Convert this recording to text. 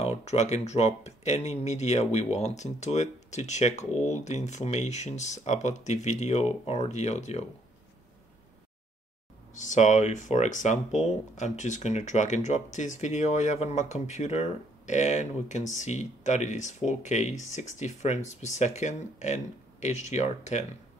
Now drag and drop any media we want into it to check all the informations about the video or the audio. So for example, I'm just going to drag and drop this video I have on my computer, and we can see that it is 4K 60 frames per second and HDR10.